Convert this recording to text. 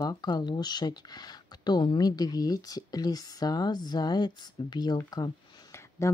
Собака, лошадь. Кто? Медведь, лиса, заяц, белка.